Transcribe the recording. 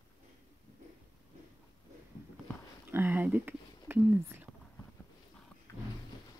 هذيك كنزلو.